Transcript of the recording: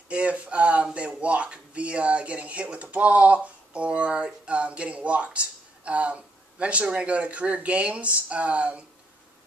If they walk via getting hit with the ball or getting walked. Eventually we're going to go to career games.